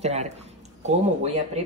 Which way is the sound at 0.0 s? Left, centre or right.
Right.